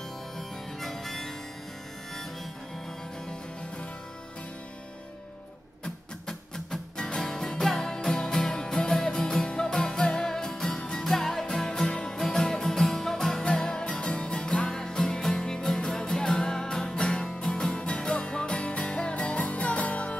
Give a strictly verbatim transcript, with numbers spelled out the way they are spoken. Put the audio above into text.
ダイナマイトでぶっ飛ばせ、ダイナマイトでぶっ飛ばせ、悲しい気分なんかどこに行っても。